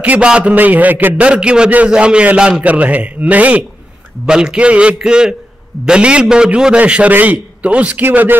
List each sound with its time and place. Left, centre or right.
0.0 s a man's voice: centre